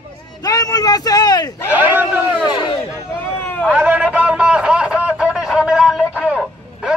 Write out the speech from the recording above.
जय मूलवासी। आज नेपालमा 7-7 चोटि संविधान लेखियो।